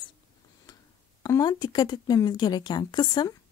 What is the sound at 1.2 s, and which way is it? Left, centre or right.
Speech, centre.